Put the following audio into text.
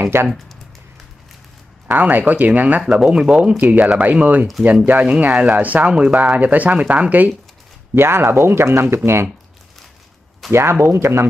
Chanh. Áo này có chiều ngang nách là 44, chiều dài là 70, dành cho những ai là 63 cho tới 68 kg. Giá là 450 ngàn. Giá 450.